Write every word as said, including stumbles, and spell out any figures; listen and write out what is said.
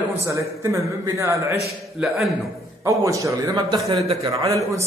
الأنثى لتكتمل من بناء العش، لأنه أول شغله لما بدخل الذكر على الأنثى.